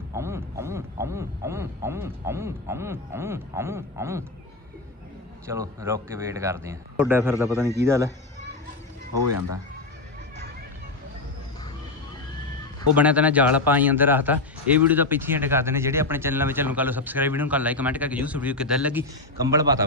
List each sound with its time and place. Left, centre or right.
0.1 s a man's voice: centre
5.5 s a man's voice: centre
13.0 s a man's voice: centre